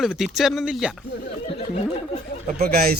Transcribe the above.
തിരിച്ചു തരണമെന്നില്ല. അപ്പൊ ഗൈസ്.